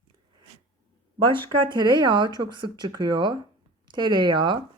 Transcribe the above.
Başka tereyağı çok sık çıkıyor. Tereyağı.